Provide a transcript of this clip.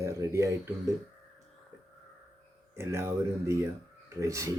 Ready ആയിട്ടുണ്ട്. എല്ലാവരും എന്ത് ചെയ്യുക, ട്രൈ ചെയ്യുക.